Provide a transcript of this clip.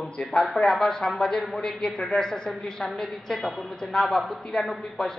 কমছে। তারপরে আবার শ্যামবাজার মোড়ে গিয়ে ট্রেডার্স অ্যাসেম্বলির সামনে দিচ্ছে, তখন বলছে না বাপু 93 পয়সা।